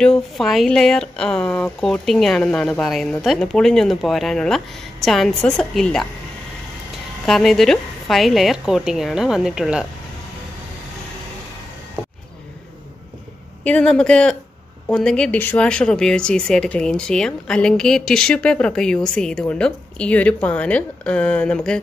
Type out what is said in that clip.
ഒരു 5 layer coating ആണെന്നാണ് പറയുന്നത്. പൊളിഞ്ഞൊന്നും പോരാനുള്ള ചാൻസസ് ഇല്ല, കാരണം ഇതൊരു 5 ലെയർ കോട്ടിംഗ് ആണ് വന്നിട്ടുള്ളത്. ഇത് നമുക്ക് ഒന്നെങ്കിൽ ഡിഷ് വാഷർ ഉപയോഗിച്ച് ഈസിയായിട്ട് ക്ലീൻ ചെയ്യാം, അല്ലെങ്കിൽ ടിഷ്യൂ പേപ്പറൊക്കെ യൂസ് ചെയ്തുകൊണ്ടും ഈ ഒരു പാന് നമുക്ക്